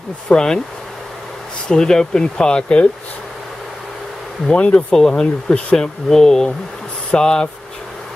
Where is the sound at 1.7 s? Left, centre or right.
Centre.